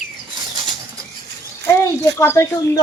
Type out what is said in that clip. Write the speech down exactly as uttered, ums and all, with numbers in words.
এই যে কত সুন্দর।